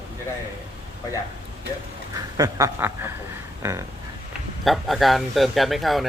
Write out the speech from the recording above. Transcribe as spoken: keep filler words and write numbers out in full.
ผมจะได้ประหยัดเยอะครับผม อ่า ครับอาการเติมแก๊สไม่เข้านะ